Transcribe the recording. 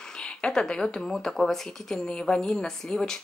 Это дает ему такой восхитительный ванильно-сливочный.